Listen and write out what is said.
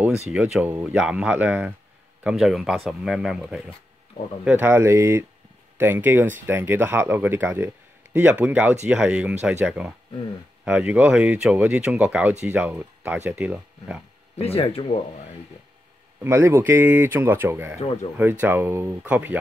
嗰陣時，如果做25克咧，咁就用85 mm 嘅皮咯。哦咁。即係睇下你訂機嗰陣時訂幾多克咯，嗰啲餃子。啲日本餃子係咁細隻噶嘛。啊，如果佢做嗰啲中國餃子就大隻啲咯。啊，呢隻係中國啊？呢隻唔係，呢部機中國做嘅，中國做。佢就 copy。